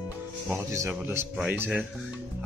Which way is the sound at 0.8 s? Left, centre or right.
Right.